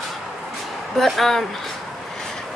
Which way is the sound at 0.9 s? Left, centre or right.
Centre.